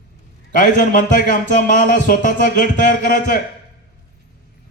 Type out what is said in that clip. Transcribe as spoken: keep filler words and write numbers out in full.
काही जण म्हणताय की आमचा माल हा स्वतःचा गट तयार करायचा आहे.